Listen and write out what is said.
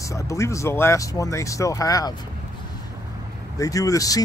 I believe is the last one they still have. They do the